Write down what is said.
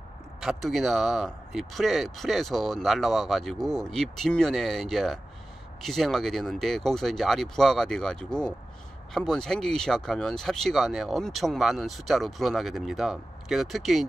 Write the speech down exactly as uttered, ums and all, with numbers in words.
밭둑이나 이 풀에, 풀에서 날라와 가지고 잎 뒷면에 이제 기생하게 되는데, 거기서 이제 알이 부화가 돼 가지고 한번 생기기 시작하면 삽시간에 엄청 많은 숫자로 불어나게 됩니다. 그래서 특히.